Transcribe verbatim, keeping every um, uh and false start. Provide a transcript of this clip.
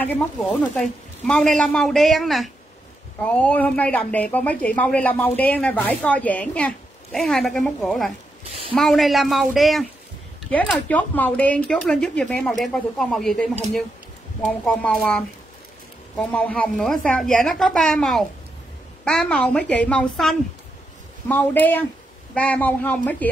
Cái móc gỗ nữa ti. Màu này là màu đen nè. Ôi hôm nay đầm đẹp không mấy chị? Màu này là màu đen nè, vải co giãn nha. Lấy hai ba cái móc gỗ lại. Màu này là màu đen. Chế nào chốt màu đen chốt lên giúp giùm em màu đen coi thử con màu gì thì mà hình như còn còn màu còn màu hồng nữa sao? Dạ nó có ba màu. Ba màu mấy chị, màu xanh, màu đen và màu hồng mấy chị.